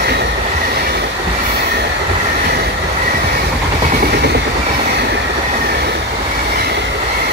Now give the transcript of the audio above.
(no speech)